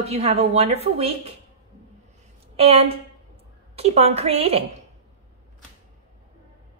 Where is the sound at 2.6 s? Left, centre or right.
Right.